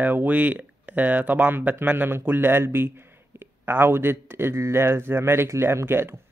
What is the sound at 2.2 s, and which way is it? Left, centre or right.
A man's voice, right.